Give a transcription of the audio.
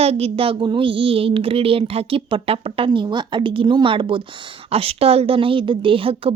ಆಗಿದ್ದಾಗೂ ಈ ಇಂಗ್ರೀಡಿಯೆಂಟ್ ಹಾಕಿ ಪಟ ಪಟ ನೀವು ಅಡ್ಗೆನೂ ಮಾಡ್ಬೋದು. ಅಷ್ಟೇ ಅಲ್ದನ ಇದು ದೇಹಕ್ಕೆ.